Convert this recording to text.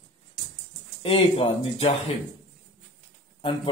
एक आदमी जाहिल, अनपढ़।